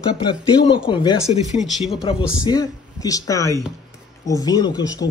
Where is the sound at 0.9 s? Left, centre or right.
Centre.